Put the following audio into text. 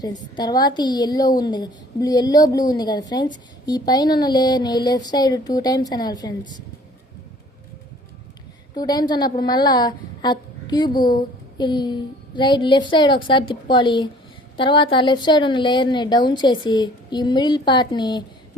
Friends. తర్వాత ఈ yellow ఉంది, blue, yellow blue ఉంది కదా ఫ్రెండ్స్, ఈ పైన ఉన్న లేయర్ని left side 2 times అనాలి ఫ్రెండ్స్. 2 టైమ్స్ అన్నప్పుడు మళ్ళా ఆ cube right left side ఒకసారి తిప్పుకోవాలి. తర్వాత లెఫ్ట్ సైడ్ ఉన్న లేయర్ని డౌన్ చేసి ఈ మిడిల్ పార్ట్ని.